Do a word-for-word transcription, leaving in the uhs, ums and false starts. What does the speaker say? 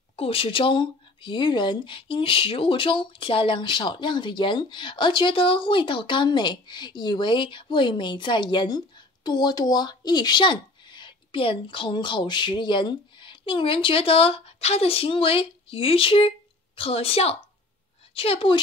故事中，愚人因食物中加量少量的盐而觉得味道甘美，以为味美在盐，多多益善，便空口食盐，令人觉得他的行为愚痴可笑，却不。